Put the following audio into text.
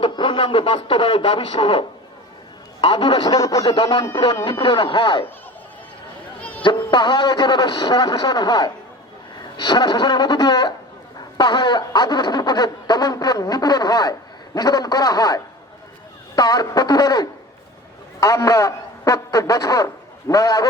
পূর্ণাঙ্গ বাস্তবায়নের দাবি সহ আদিবাসীদের উপর যে দমন পীড়ন নিপীড়ন হয়, যে পাহাড়ে যেভাবে সেনা শাসন হয়, সেনা শাসনের মধ্যে দিয়ে পাহাড়ে আদিবাসীদের উপর যে দমন পীড়ন নিপীড়ন হয়, নির্যাতন করা হয়, তার প্রতিবাদে আমরা প্রত্যেক বছর 9 আগস্ট।